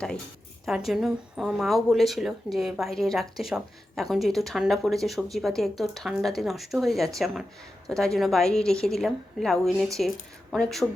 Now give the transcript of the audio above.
তাই তার জন্য মাও বলেছিল যে বাইরে রাখতে সব। এখন যেহেতু ঠান্ডা পড়েছে, সবজিপাতি একদম ঠান্ডাতে নষ্ট হয়ে যাচ্ছে আমার, তো তাই জন্য বাইরেই রেখে দিলাম। লাউ এনেছে, অনেক সবজি।